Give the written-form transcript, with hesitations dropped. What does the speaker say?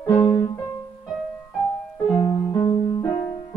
(no speech)